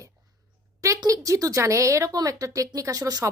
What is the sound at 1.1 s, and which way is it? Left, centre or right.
A woman's voice, right.